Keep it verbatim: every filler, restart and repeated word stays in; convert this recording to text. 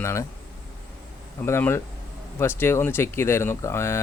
എന്നാണ്. അപ്പോൾ നമ്മൾ ഫസ്റ്റ് ഒന്ന് ചെക്ക് ചെയ്തായിരുന്നു.